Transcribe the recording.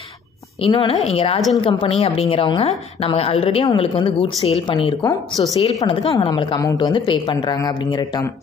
இன்னொன்று, இங்கே ராஜன் கம்பெனி அப்படிங்கிறவங்க நம்ம ஆல்ரெடி அவங்களுக்கு வந்து கூட்ஸ் சேல் பண்ணியிருக்கோம். ஸோ சேல் பண்ணதுக்கு அவங்க நம்மளுக்கு அமௌண்ட் வந்து பே பண்ணுறாங்க அப்படிங்கிற டேர்ம்.